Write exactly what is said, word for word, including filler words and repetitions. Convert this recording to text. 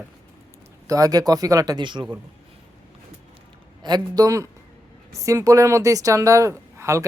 তো আগে কফি কালারটা দিয়ে শুরু করব। একদম সিম্পলের মধ্যে স্ট্যান্ডার্ড, হালকা।